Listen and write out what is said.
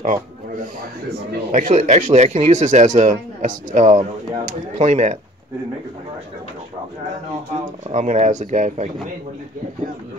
Oh, actually, I can use this as a playmat. I'm gonna ask the guy if I can.